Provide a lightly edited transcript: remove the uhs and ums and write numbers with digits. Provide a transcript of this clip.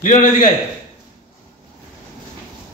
লিটন, এদিকে আয়।